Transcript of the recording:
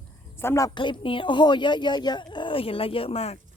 สำหรับคลิปนี้ โอ้โห เยอะเยอะเยอะเออเห็นแล้วเยอะมาก